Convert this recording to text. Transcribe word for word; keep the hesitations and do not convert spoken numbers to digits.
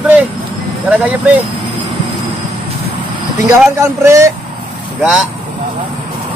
Pre, garaganya Pre. Ketinggalan kan Pre? Enggak.